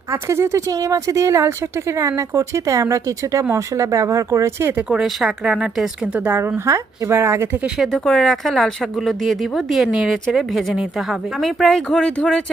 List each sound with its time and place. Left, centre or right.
0.1 s speech: right
4.9 s speech: centre
6.1 s a woman's voice: right
6.7 s speech: right
7.8 s speech: centre